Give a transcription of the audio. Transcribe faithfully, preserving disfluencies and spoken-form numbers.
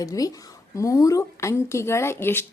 ಇದ್ವಿ. ಮೂರು ಅಂಕಿಗಳ ಎಷ್ಟು.